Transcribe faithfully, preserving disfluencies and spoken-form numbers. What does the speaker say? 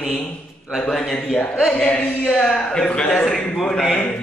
Nih lagu Hanya Dia. Hanya Dia. Lagu Bukan Seribu nih.